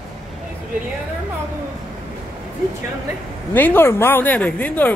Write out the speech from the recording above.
É, sujeirinha é normal do 20 anos, né? Nem normal, né, Alex? Nem normal.